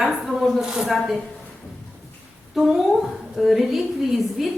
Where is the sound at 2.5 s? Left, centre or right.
Centre.